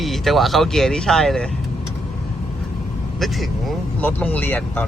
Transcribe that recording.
จังหวะเข้าเกียร์นี่ใช่เลย นึกถึงรถโรงเรียนตอน